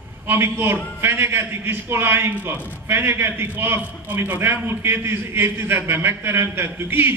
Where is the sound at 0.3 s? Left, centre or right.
Right.